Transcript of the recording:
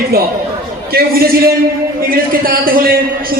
বিপ্লব। কেউ বুঝেছিলেন ইংরেজকে তাড়াতে হলে শুধু